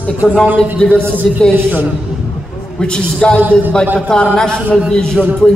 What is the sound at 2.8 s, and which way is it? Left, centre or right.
Speech, centre.